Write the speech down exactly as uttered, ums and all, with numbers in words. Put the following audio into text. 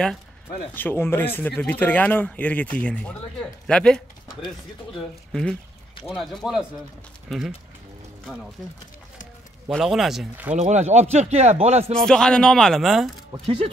Mana. Shu o'n birinchi sinfni bitirganu yerga tegan ekan. Odil aka. Lapi? Birinchisiga tug'di. Mhm. Onajin bolasi. Mhm. Mana aka. Bola g'unajin. Bola g'unajin. Olib chiq kel, bolasini olib. Suti hali noma'lum, ha? Kecha.